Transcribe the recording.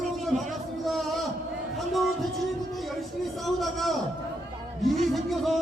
여러분들 반갑습니다. 한동훈 퇴출입 때 열심히 싸우다가 일이 생겨서.